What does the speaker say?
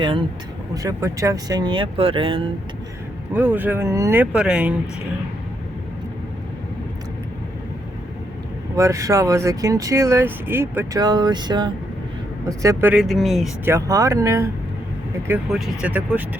Уже почався Непорент. Ми вже в Непоренті. Варшава закінчилась і почалося оце передмістя гарне, яке хочеться також.